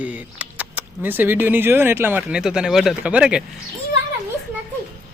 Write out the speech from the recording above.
મિસે video નહીં જોયો ને એટલા માટે, નહીં તો તને વઢત, ખબર હે કે? ઈ વાળા મિસ નથી.